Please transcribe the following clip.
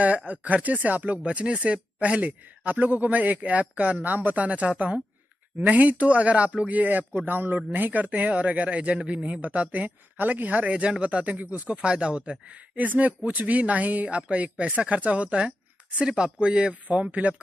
खर्चे से आप लोग बचने से पहले आप लोगों को मैं एक ऐप का नाम बताना चाहता हूँ। नहीं तो अगर आप लोग ये ऐप को डाउनलोड नहीं करते हैं और अगर एजेंट भी नहीं बताते हैं, हालांकि हर एजेंट बताते हैं क्योंकि उसको फ़ायदा होता है, इसमें कुछ भी ना ही आपका एक पैसा खर्चा होता है, सिर्फ आपको ये form fill up.